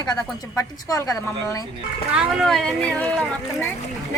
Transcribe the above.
కదా, కొంచెం పట్టించుకోవాలి కదా మమ్మల్ని. పాములు అవన్నీ ఇళ్ళలో వస్తున్నాయి.